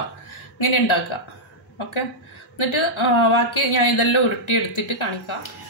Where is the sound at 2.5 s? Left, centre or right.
Left.